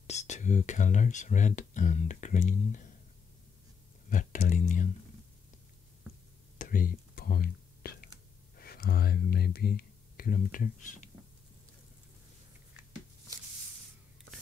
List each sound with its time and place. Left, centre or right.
0.0 s speech: centre
4.1 s speech: left
6.6 s whispering: left
8.5 s speech: left